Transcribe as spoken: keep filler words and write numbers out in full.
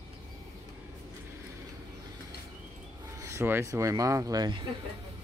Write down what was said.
สวยสวยมากเลย